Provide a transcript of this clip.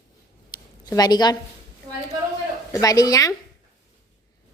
สบายดีก่อน สบายดีปะลุงเลยลูก สบายดียัง